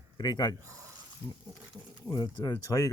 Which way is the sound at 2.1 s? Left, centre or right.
Left.